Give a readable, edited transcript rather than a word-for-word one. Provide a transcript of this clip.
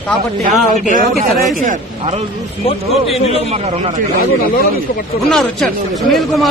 కాబట్టి ఆ రోజు సునీల్ కుమార్ గారు ఉన్నారు. ఉన్నారు, వచ్చారు సునీల్ కుమార్.